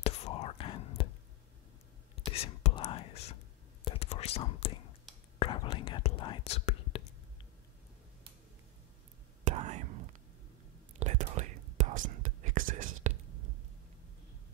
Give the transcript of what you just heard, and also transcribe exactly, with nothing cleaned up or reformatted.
The far end. This implies that for something traveling at light speed, time literally doesn't exist.